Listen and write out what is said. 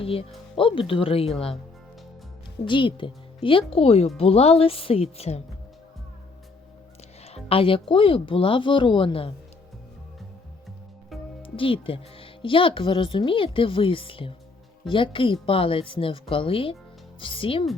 Її обдурила. Діти, якою була лисиця? А якою була ворона? Діти, як ви розумієте вислів? Який палець не вколи, всім